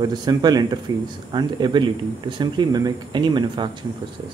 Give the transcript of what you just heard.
With a simple interface and the ability to simply mimic any manufacturing process.